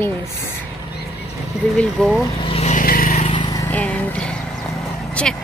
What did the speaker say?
Anyways, we will go and check.